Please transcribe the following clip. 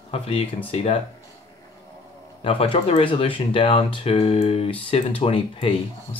Hopefully you can see that. Now if I drop the resolution down to 720p or